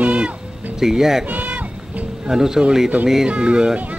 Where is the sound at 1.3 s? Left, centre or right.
Right.